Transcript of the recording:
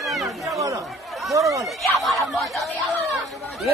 بیا بالا، برو بالا. بیا بالا، بیا بالا.